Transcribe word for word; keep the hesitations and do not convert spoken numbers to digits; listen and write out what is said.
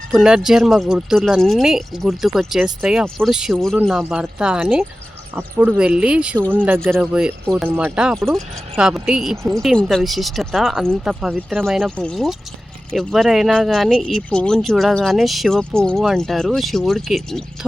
పునర్జన్మ గుర్తులన్నీ గుర్తుకొచ్చేస్తాయి. అప్పుడు శివుడు నా భర్త అని అప్పుడు వెళ్ళి శివుని దగ్గర పోయి అనమాట అప్పుడు. కాబట్టి ఈ పువ్వుకి ఇంత విశిష్టత, అంత పవిత్రమైన పువ్వు. ఎవరైనా కానీ ఈ పువ్వును చూడగానే శివ పువ్వు అంటారు. శివుడికి ఎంతో.